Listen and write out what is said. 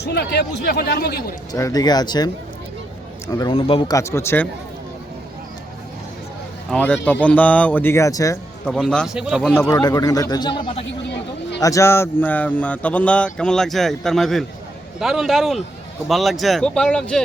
শোনা কে বুঝবে এখন জানবো কি করে? চারিদিকে আছে আমাদের অনুপবাবু কাজ করছে, আমাদের তপনদা ওদিকে আছে, তপনদা পুরো ডেকোরেটিং দেখতে। আমরা পাতা কি করে বলতো? আচ্ছা তপনদা, কেমন লাগছে ইফতার মাহফিল? দারুণ দারুণ, খুব ভালো লাগছে। খুব ভালো লাগছে।